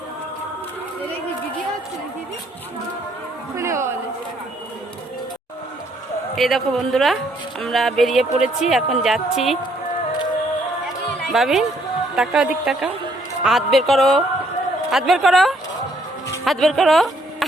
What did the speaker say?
এই দেখো বন্ধুরা, আমরা বেরিয়ে পড়েছি, এখন যাচ্ছি। বাবিন তাকাও, দিক তাকাও, হাত বের করো, হাত বের করো, হাত বের করো।